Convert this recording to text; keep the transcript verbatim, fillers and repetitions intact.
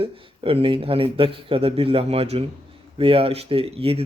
Örneğin hani dakikada bir lahmacun veya işte yedi.